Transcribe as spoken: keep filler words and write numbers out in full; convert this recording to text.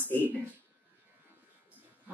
Statement.